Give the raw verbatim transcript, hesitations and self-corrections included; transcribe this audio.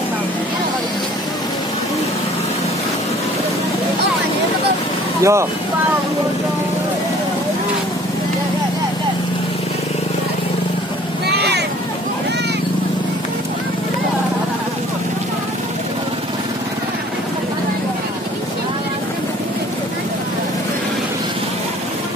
Yo.